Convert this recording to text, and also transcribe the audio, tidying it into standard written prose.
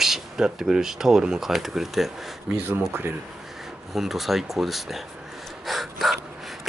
ピシッとやってくれるし、タオルも変えてくれて、水もくれる。ほんと最高ですね。